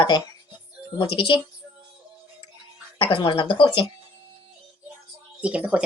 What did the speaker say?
В мультипечі. Також можна в духовці. Тільки в духовці.